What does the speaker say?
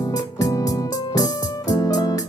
(no speech)